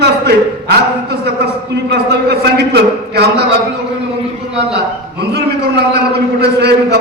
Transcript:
असते. आज इथं आता तुम्ही प्रास्ताविकात सांगितलं की आमदार राजू लोकरेंनी मंजूर करून आणला, मंजूर मी करून आणला, मग तुम्ही कुठे सोयाबीन?